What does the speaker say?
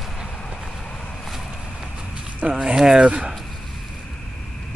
I have